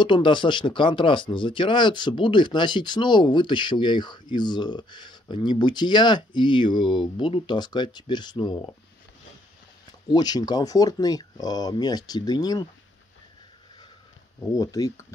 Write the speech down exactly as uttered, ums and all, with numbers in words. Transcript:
Вот он достаточно контрастно затираются. Буду их носить снова. Вытащил я их из небытия и буду таскать теперь снова. Очень комфортный, мягкий деним. Вот, и